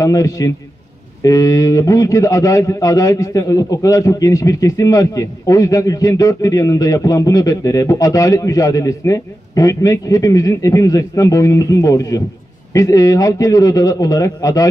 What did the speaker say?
İnsanlar için bu ülkede adalet isteyen o kadar çok geniş bir kesim var ki. O yüzden ülkenin dört bir yanında yapılan bu nöbetlere, bu adalet mücadelesini büyütmek hepimiz açısından boynumuzun borcu. Biz Halkevleri olarak adalet